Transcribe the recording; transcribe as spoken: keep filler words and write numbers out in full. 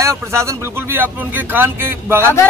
और प्रशासन बिल्कुल भी आप उनके कान के बगल।